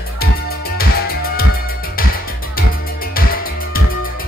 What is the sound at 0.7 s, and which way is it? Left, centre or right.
Music, left.